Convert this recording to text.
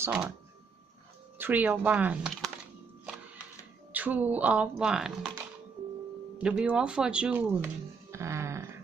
Swords Three of Wands Two of Wands The Wheel of Fortune.